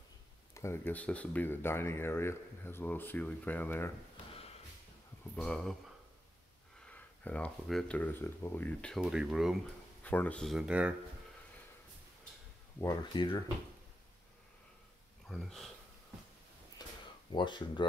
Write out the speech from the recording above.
I guess this would be the dining area. It has a little ceiling fan there up above. And off of it there is a little utility room. Furnace is in there. Water heater. Furnace. Washer and dryer.